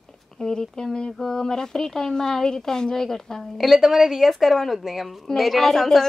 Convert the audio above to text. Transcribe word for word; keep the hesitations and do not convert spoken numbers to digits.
એવી રીતે અમે લોકો અમારા ફ્રી ટાઈમમાં આવી રીતે એન્જોય કરતા હોઈએ. એટલે તમારે રિયાઝ કરવાનું જ નહીં, એમ બે જણા સામ સામે.